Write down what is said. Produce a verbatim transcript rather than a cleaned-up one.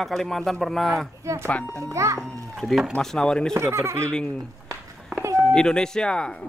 Kalimantan pernah. Banten. Jadi Mas Nawar ini sudah berkeliling Indonesia.